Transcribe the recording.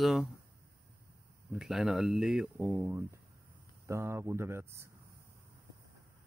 Eine kleine Allee und da runterwärts.